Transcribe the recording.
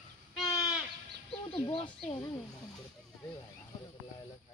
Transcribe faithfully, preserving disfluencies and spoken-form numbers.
ऊ त बस्दै हेर न।